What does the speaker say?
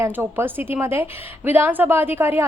यांच्या उपस्थितीमध्ये विधानसभा अधिकारी.